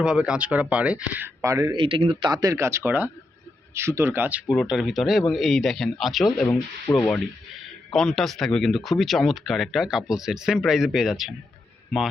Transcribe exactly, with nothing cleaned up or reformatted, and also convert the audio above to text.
ভাবে কাজ করা পারে পাড়ের এইটা কিন্তু তাঁতের কাজ করা, সুতোর কাজ পুরোটার ভিতরে। এবং এই দেখেন আঁচল এবং পুরো বডি কন্ট্রাস্ট থাকবে কিন্তু, খুবই চমৎকার একটা কাপল সেট, সেম প্রাইসে পেয়ে যাচ্ছেন। মা।